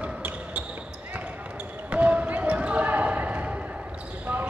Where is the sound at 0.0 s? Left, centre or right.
Right.